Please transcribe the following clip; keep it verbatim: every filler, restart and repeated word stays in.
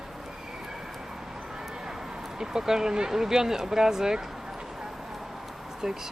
I pokażę mój ulubiony obrazek z tej.